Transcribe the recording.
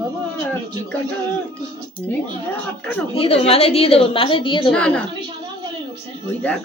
বাবা, কি কাটা, আটকানো। দিয়ে দেবো, মাথায় দিয়ে দেবো, মাথায় দিয়ে দেবো। না না, ওই দেখ।